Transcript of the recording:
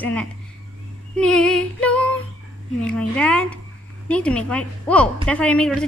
In it. You make like that. Need to make like, whoa, that's how you make.